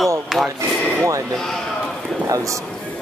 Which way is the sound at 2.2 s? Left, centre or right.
Right.